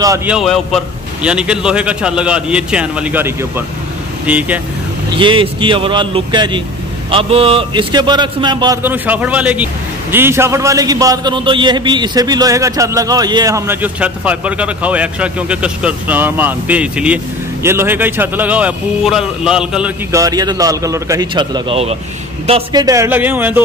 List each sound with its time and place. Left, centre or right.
0.0 s a man's voice: centre
5.1 s a man's voice: centre